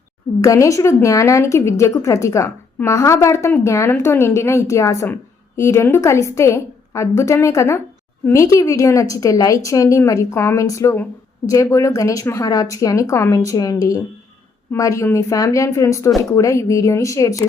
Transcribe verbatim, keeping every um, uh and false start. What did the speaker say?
గణేశుడు జ్ఞానానికి, విద్యకు ప్రతీక. మహాభారతం జ్ఞానంతో నిండిన ఇతిహాసం. ఈ రెండు కలిస్తే అద్భుతమే కదా. మీకు ఈ వీడియో నచ్చితే లైక్ చేయండి మరియు కామెంట్స్లో జై బోలో గణేష్ మహారాజ్కి అని కామెంట్ చేయండి. మరియు మీ family and friends తోటి కూడా ఈ వీడియోని షేర్ చేయండి.